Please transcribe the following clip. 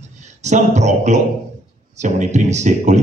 San Proclo, siamo nei primi secoli,